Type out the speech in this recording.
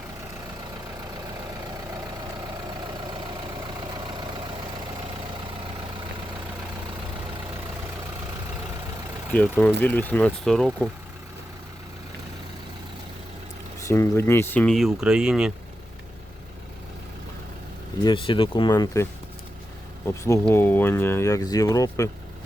Такий автомобіль 18 року. В одній сім'ї в Україні. Є всі документи обслуговування як з Європи.